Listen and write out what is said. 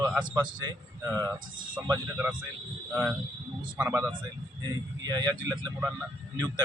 आसपासचे संभाजीनगर असेल, उस्मानाबाद असेल, या जिल्ह्यातल्या मुलांना नियुक्त्या.